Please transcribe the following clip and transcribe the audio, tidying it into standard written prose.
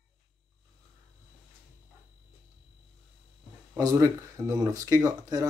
Mazurek Dąbrowskiego, a teraz.